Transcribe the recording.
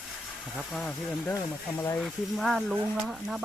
นะครับว่าพี่เอ็มเดอร์มาทำอะไรที่บ้านลุงนะหน้า